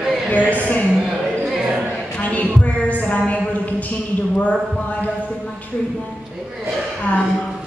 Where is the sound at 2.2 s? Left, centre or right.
Left.